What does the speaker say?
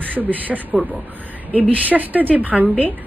বিশ্বাস করব। এই বিশ্বাসটা যে ভাঙবে।